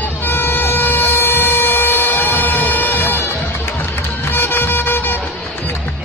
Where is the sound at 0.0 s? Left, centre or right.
Left.